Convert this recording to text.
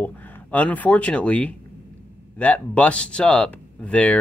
Unfortunately, that busts up their